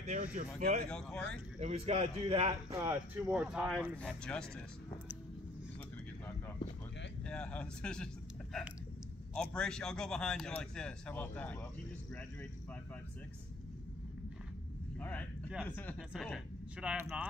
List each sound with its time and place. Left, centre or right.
0.1 s speech: right
0.8 s a man's voice: centre
1.6 s a man's voice: right
2.7 s a man's voice: centre
7.2 s a man's voice: centre
9.3 s a man's voice: centre
15.0 s a man's voice: centre